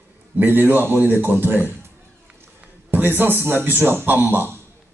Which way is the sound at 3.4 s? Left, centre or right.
Right.